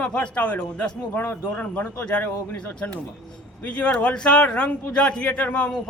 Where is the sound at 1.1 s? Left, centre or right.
Left.